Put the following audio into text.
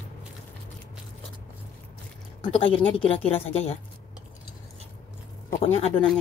Untuk airnya dikira-kira saja ya. Pokoknya adonannya.